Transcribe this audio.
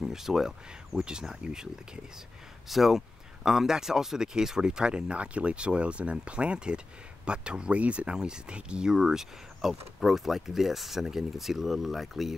In your soil, which is not usually the case. So that's also the case where they try to inoculate soils and then plant it, but to raise it not only does it take years of growth like this, and again you can see the lily-like leaves.